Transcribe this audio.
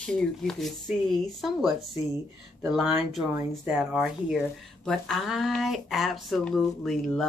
Cute. You can see, somewhat see, the line drawings that are here, but I absolutely love.